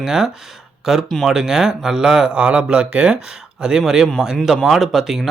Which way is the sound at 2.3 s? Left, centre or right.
Right.